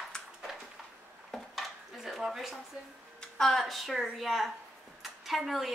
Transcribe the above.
Is it love or something? Sure, yeah. 10 million.